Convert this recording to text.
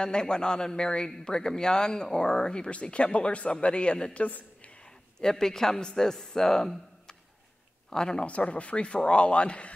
They went on and married Brigham Young or Heber C. Kimball or somebody, and it becomes this, I don't know, sort of a free-for-all on